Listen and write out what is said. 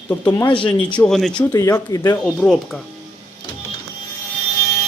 Тобто майже нічого не чути, як іде обробка.